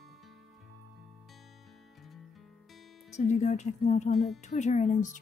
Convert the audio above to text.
So do go check them out on Twitter and Instagram.